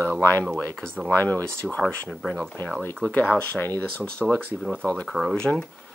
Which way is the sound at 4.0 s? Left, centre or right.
Centre.